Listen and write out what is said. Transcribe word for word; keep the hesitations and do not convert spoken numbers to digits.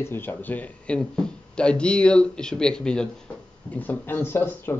To each other. So in the ideal, it should be actually be that in some ancestral.